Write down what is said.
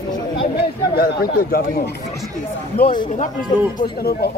Yeah, the principal driving home. No, it's not principal. No.